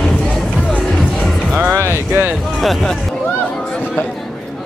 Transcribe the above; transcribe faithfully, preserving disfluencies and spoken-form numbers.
All right, good.